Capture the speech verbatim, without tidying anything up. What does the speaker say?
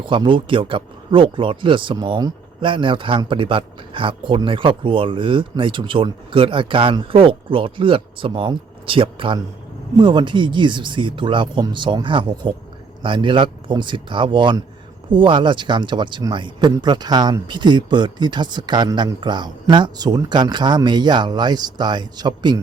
ความรู้เกี่ยวกับโรคหลอดเลือดสมอง และแนวทางปฏิบัติ หากคนในครอบครัวหรือในชุมชน เกิดอาการโรคหลอดเลือดสมองเฉียบพลัน เมื่อวันที่ ยี่สิบสี่ ตุลาคม สองห้าหกหก นายนิรัตน์ พงษ์สิทธาวร ผู้ว่าราชการจังหวัดเชียงใหม่ เป็นประธานพิธีเปิดนิทรรศการดังกล่าว ณ ศูนย์การค้าเมย่าไลฟ์สไตล์ช้อปปิ้ง